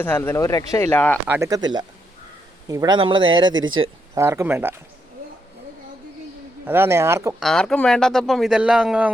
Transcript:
സാധനത്തിന് ഒരു രക്ഷയില്ല, അടുക്കത്തില്ല. ഇവിടെ നമ്മൾ നേരെ തിരിച്ച് ആർക്കും വേണ്ട. അതാന്നേ, ആർക്കും വേണ്ടാത്തപ്പം ഇതെല്ലാം അങ്ങ്.